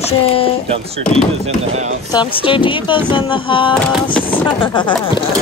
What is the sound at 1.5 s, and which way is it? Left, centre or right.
Speech, right.